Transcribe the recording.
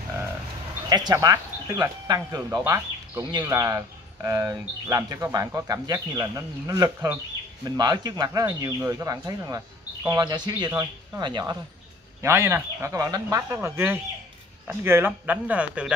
Extra bass, tức là tăng cường độ bass, cũng như là làm cho các bạn có cảm giác như là nó lực hơn. Mình mở trước mặt rất là nhiều người, các bạn thấy rằng là con loa nhỏ xíu vậy thôi, rất là nhỏ thôi, nhỏ vậy nè, đó, các bạn đánh bass rất là ghê, đánh ghê lắm, đánh từ đây.